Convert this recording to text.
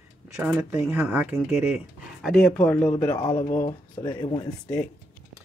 I'm trying to think how I can get it. I did pour a little bit of olive oil so that it wouldn't stick.